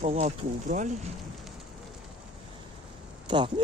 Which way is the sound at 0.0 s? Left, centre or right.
Right.